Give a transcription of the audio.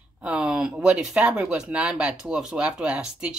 Well, the fabric was 9 by 12, so after I stitched